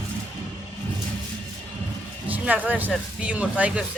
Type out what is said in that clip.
Şimdi arkadaşlar, bir yumurtayı göstereyim.